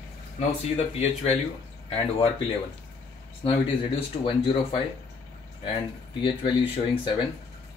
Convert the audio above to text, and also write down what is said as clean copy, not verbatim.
Now see the pH value and ORP level. So now it is reduced to 105 and pH value is showing 7.